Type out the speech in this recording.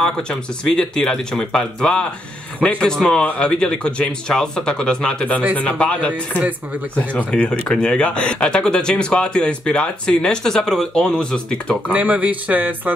Ako će vam se svidjeti, radit ćemo i part 2. Neke smo vidjeli kod James Charlesa, tako da znate da nas ne napadat. Sve smo vidjeli kod Sve smo vidjeli kod njega. Tako da, James, hvala ti na inspiraciji. Nešto je zapravo on uzeo s TikToka. Nemoj više.